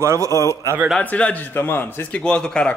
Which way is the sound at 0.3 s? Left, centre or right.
Left.